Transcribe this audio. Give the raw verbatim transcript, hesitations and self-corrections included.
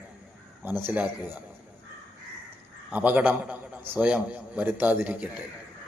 മനസ്സിലാക്കുക. അപകടം സ്വയം വരുത്താതിരിക്കട്ടെ.